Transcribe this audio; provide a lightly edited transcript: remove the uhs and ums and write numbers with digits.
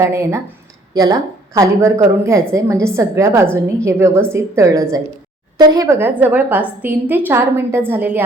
आहे ना याला खालीवर करून घ्यायचं आहे, म्हणजे सगळ्या बाजूंनी हे व्यवस्थित तळलं जाईल. तर हे बघा, जवळपास 3 ते 4 मिनटं झालेली.